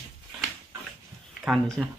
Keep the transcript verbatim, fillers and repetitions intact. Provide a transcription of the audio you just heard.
看一下。